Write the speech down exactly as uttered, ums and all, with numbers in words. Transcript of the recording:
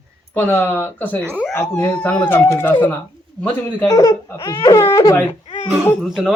पण अं, कसं आहे, आपण हे चांगलं काम करीत असताना मध्ये मध्ये काय करतं, आपल्याशी वाईट वृत्त.